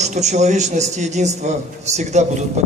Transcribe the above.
Что человечность и единство всегда будут.